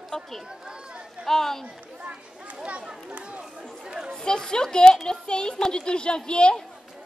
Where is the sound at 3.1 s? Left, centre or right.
Right.